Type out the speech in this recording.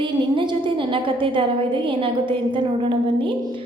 ನಿನ್ನ ಜೊತೆ ನನ್ನ ಕತೆ ಧಾರಾವಾಹಿದು ಏನಾಗುತ್ತೆ ಅಂತ ನೋಡೋಣ ಬನ್ನಿ.